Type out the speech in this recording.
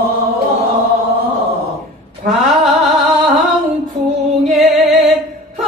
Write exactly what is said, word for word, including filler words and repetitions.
광풍에.